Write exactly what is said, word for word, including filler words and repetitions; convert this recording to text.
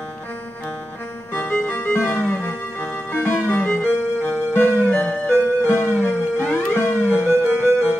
(no speech)